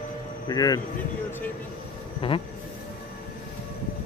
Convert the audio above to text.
We're good. Videotaping? Mm-hmm.